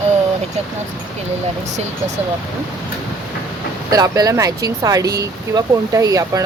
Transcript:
ह्याच्यातनंच केलेलं आहे, सिल्क असं वापरून. तर आपल्याला मॅचिंग साडी किंवा कोणत्याही आपण.